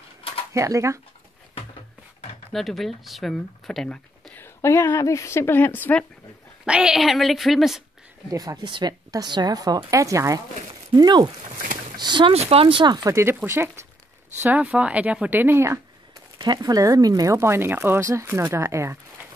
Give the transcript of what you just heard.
Her ligger, når du vil svømme for Danmark. Og her har vi simpelthen Svend. Nej, han vil ikke filmes. Men det er faktisk Svend, der sørger for, at jeg nu, som sponsor for dette projekt, sørger for, at jeg på denne her kan få lavet mine mavebøjninger også, når der er.